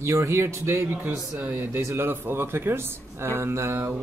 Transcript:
You're here today because there's a lot of overclockers, and